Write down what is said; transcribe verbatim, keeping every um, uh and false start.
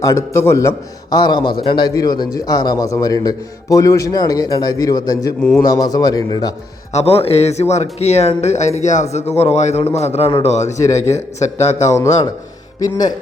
അടുത്ത കൊല്ലം ആറാം മാസം, രണ്ടായിരത്തി ഇരുപത്തഞ്ച് ആറാം മാസം വരെയുണ്ട്. പൊല്യൂഷൻ ആണെങ്കിൽ രണ്ടായിരത്തി ഇരുപത്തഞ്ച് മൂന്നാം മാസം വരെയുണ്ട് കേട്ടോ. അപ്പോൾ A C work ചെയ്യാണ്ട് അതിന് ഗ്യാസ് ഒക്കെ കുറവായതുകൊണ്ട് മാത്രമാണ് കേട്ടോ. അത് ശരിയാക്കി സെറ്റാക്കാവുന്നതാണ്. പിന്നെ.